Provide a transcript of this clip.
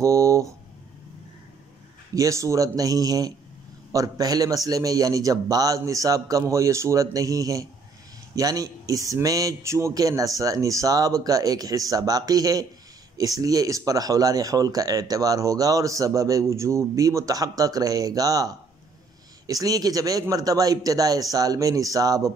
हो, ये सूरत नहीं है। और पहले मसले में यानी जब बाज़ निसाब कम हो, ये सूरत नहीं है। यानी इसमें चूँकि निसाब का एक हिस्सा बाकी है, इसलिए इस पर हौलान हौल का एतबार होगा और सबब वजूब भी मुतहक़्क़िक़ रहेगा। इसलिए कि जब एक मरतबा इब्तिदाए साल में निसाब।